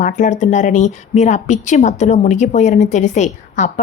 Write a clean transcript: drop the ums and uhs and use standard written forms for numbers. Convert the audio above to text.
మాట్లాడుతున్నారని, మీరు ఆ పిచ్చి మత్తులో మునిగిపోయారని తెలిసే.